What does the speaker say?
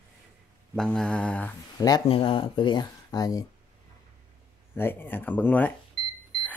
Bằng led như quý vị nhá. Đấy, cảm ứng luôn đấy.